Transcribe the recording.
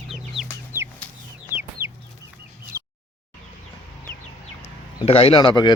എന്റെ കയ്യിലാണോ അപ്പോൾ?